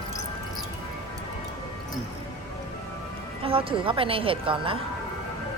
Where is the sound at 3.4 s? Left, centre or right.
Centre.